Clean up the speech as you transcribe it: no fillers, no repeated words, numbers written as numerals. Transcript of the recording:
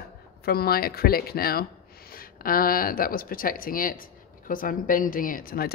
from my acrylic now that was protecting it, because I'm bending it and I